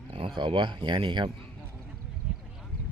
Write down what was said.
เอาเขาบ่เหียนี่ครับ